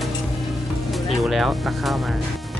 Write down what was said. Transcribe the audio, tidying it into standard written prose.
หิวแล้วตักข้าวมา